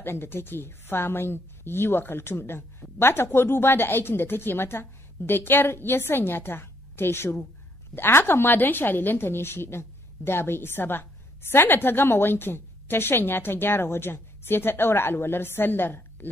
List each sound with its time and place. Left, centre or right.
0.0 s a woman's voice: left